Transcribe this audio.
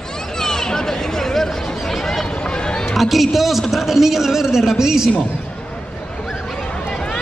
Aquí todos atrás del niño de verde, rapidísimo.